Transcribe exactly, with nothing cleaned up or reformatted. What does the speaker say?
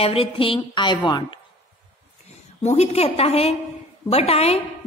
Everything I want. मोहित कहता है, but I.